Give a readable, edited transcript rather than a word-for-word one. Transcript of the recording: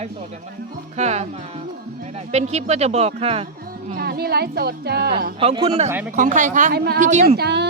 ค่ะ เป็นคลิปก็จะบอกค่ะ จ้านี่ไลฟ์สดจ้า ของคุณของใครคะ ใครมาเอา พี่จิม จ้า